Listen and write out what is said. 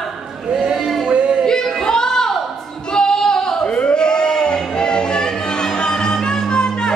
Ngikhonza.